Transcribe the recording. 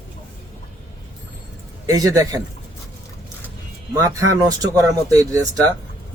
এই যে দেখেন, মাথা নষ্ট করার মতো এই ড্রেসটা।